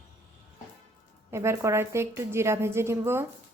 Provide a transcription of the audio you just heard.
এবার কড়াইতে একটু জিরা ভেজে নিব।